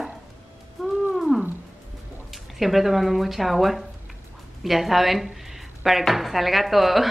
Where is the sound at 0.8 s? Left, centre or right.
Centre.